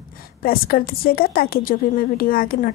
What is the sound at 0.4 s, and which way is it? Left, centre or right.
A woman's voice, left.